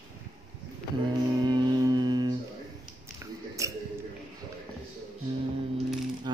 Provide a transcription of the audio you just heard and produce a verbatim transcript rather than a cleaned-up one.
Mm. Mm.